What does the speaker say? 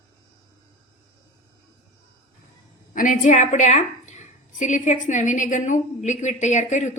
અને જે આપણે આ ચીલી ફ્લેક્સ ને વિનેગરનું લિક્વિડ તૈયાર કર્યું હતું.